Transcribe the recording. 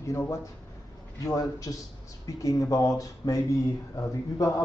You know what? You are just speaking about maybe the Uber.